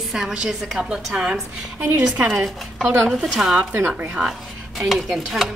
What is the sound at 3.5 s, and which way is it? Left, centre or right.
Speech, right.